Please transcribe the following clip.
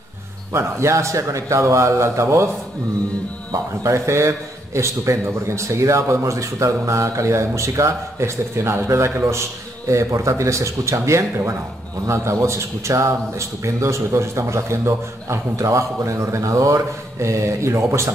Bueno, ya se ha conectado al altavoz. Bueno, me parece estupendo porque enseguida podemos disfrutar de una calidad de música excepcional. Es verdad que los portátiles se escuchan bien, pero bueno, con un altavoz se escucha estupendo, sobre todo si estamos haciendo algún trabajo con el ordenador, y luego pues